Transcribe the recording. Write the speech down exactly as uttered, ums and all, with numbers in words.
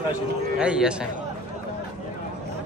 Ay, yashang.